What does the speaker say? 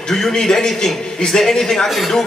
Do you need anything? Is there anything I can do?